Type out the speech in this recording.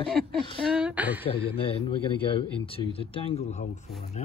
Okay, and then we're going to go into the dangle hold for her now.